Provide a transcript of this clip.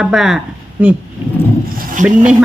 Ni. Benih.